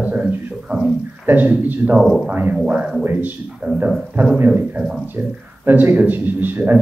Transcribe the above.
虽然举手抗议，但是一直到我发言完为止等等，他都没有离开房间。那这个其实是按。